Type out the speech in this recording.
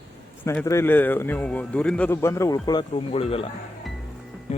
ಸ್ನೇಹಿತರೆ, ಇಲ್ಲಿ ನೀವು ದೂರಿಂದದು ಬಂದರೆ ಉಳ್ಕೊಳಕ್ಕೆ ರೂಮ್ಗಳಿವೆಲ್ಲ. ನೀವು.